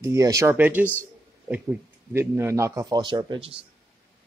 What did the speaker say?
The sharp edges, like we didn't knock off all sharp edges.